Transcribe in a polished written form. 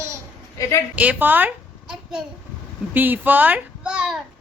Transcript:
এটা A for Apple. B for Bird.